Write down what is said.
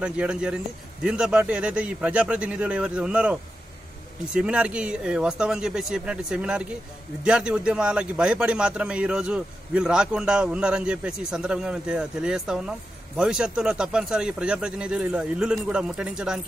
చేయడం జరిగింది. దీంతోపాటు ఏదైతే ఈ ప్రజాప్రతినిధులు ఎవరైతే ఉన్నారో ఈ సెమినార్కి వస్తామని చెప్పేసి చెప్పినట్టు సెమినార్కి విద్యార్థి ఉద్యమాలకి భయపడి మాత్రమే ఈరోజు వీళ్ళు రాకుండా ఉన్నారని చెప్పేసి ఈ సందర్భంగా మేము తెలియజేస్తా ఉన్నాం. భవిష్యత్తులో తప్పనిసరిగా ప్రజాప్రతినిధులు ఇల్లులను కూడా ముట్టడించడానికి.